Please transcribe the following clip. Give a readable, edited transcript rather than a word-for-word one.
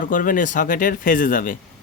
করবেন এই সকেটের ফেজে যাবে।